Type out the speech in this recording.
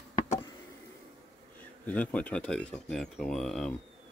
There's no point trying to take this off now because I want to